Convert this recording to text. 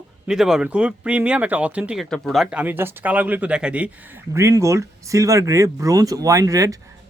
নিতে পারবেন। খুবই প্রিমিয়াম একটা অথেন্টিক একটা প্রোডাক্ট। আমি জাস্ট কালারগুলো একটু দেখাই দিই। Green gold, silver grey, bronze, wine red।